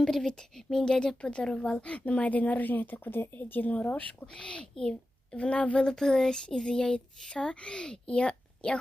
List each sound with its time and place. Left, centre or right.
0.0 s speech: centre; by 4.0 s left
4.3 s a child's voice: left
5.9 s speech: centre